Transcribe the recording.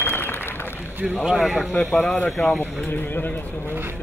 Ale tak to je paráda, kámo.